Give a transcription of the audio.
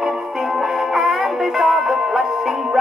Could see, and they saw the blushing.